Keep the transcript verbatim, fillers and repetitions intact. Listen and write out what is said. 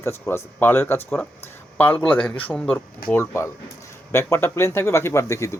কাজ করা আছে, পার্লের কাজ করা। পার্লগুলো দেখেন কি সুন্দর bold pearl. Back পার্টটা প্লেন থাকবে, বাকি পার্ট দেখিয়ে দিব।